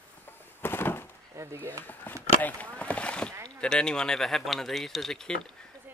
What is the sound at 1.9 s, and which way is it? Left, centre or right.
Speech, left.